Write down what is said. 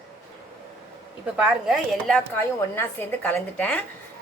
இப்போ பாருங்கள், எல்லா காயும் ஒன்றா சேர்ந்து கலந்துட்டேன்.